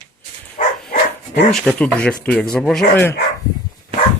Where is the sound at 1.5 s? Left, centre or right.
Centre.